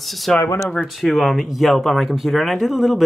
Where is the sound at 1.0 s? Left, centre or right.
Centre.